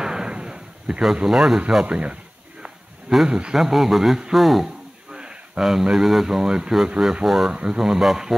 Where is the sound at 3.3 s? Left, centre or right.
Centre.